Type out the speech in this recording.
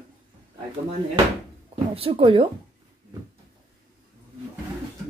깔끔하네요. 그건 없을걸요?